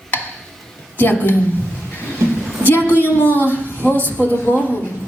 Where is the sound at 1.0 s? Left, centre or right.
Left.